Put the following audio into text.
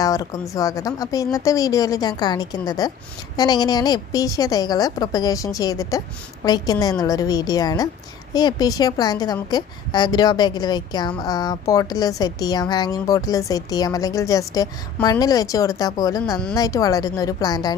എല്ലാവർക്കും സ്വാഗതം. അപ്പോൾ ഇന്നത്തെ വീഡിയോയിൽ ഞാൻ കാണിക്കുന്നത് ഞാൻ എങ്ങനെയാണ് എപ്പീഷ്യ തൈകൾ പ്രൊപ്പഗേഷൻ ചെയ്തിട്ട് വയ്ക്കുന്നത് എന്നുള്ളൊരു വീഡിയോ ആണ്. ഈ എപ്പീഷ്യ പ്ലാന്റ് നമുക്ക് ഗ്രോ ബാഗിൽ വയ്ക്കാം, പോട്ടിൽ സെറ്റ് ചെയ്യാം, ഹാങ്ങിങ് പോട്ടിൽ സെറ്റ് ചെയ്യാം, അല്ലെങ്കിൽ ജസ്റ്റ് മണ്ണിൽ വെച്ച് കൊടുത്താൽ പോലും നന്നായിട്ട് വളരുന്നൊരു പ്ലാന്റാണ്.